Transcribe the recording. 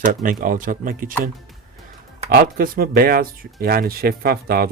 Yükseltmek, alçaltmak için. Alt kısmı beyaz, yani şeffaf daha.